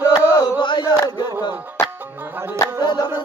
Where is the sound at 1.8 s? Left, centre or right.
Left.